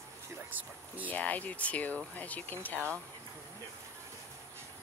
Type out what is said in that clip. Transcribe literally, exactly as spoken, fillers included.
She likes sparkles. Yeah, I do too, as you can tell.